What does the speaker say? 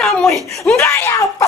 Namwe ngayapa.